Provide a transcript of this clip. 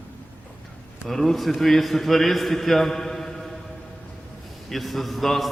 Руце Твои сотвористе Тя и создаст.